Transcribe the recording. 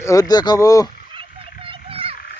Ördek abo.